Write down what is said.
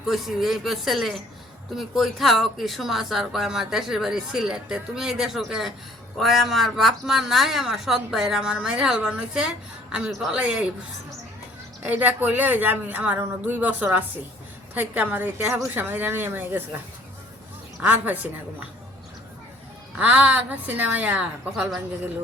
কইছি এই ছেলে তুমি কই থাও, কি সমাচার? কয় আমার দেশের বাড়ি সিলেটে। তুমি এই দেশকে? কয় আমার বাপ মা নাই, আমার সৎ ভাইয়ের আমার মাইর হাল বানাইছে, আমি পলাই আই পড়ছি। এইটা কইলে ওই যে আমি আমার অন্য 2 বছর আছি, থাইকে আমার এই টেহা পয়সা মাইরা নিয়ে মাইয়া গেছে, আর পাইছি না গো মা, আর পাইছি না মাইয়া, কপাল ভাঙ্গে গেল।